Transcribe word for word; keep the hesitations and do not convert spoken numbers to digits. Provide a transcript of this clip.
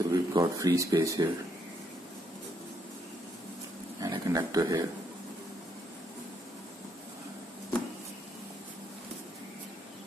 So we've got free space here and a conductor here.